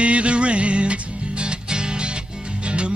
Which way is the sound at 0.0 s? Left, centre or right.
Right.